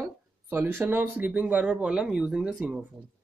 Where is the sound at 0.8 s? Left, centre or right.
Right.